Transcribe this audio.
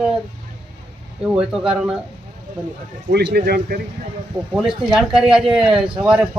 એવું હોય તો કારણ બની શકે. પોલીસને જાણ કરી? પોલીસની જાણકારી આજે સવારે.